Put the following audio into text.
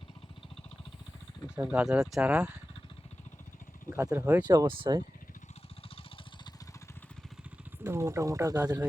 এসব গাজরের চারা, গাজর হয়েছে অবশ্যই, মোটা মোটা গাজর হয়েছে।